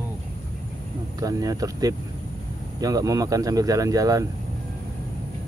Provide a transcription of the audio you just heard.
Makannya tertib. Dia nggak mau makan sambil jalan-jalan.